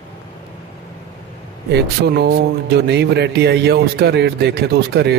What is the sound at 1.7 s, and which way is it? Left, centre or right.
Speech, right.